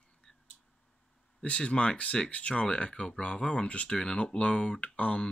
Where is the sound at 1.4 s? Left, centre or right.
Left.